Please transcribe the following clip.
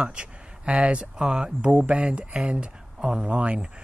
Much as broadband and online.